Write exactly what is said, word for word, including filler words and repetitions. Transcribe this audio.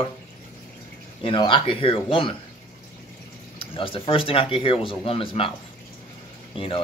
You know, I could hear a woman. You know, it's the first thing I could hear was a woman's mouth. You know.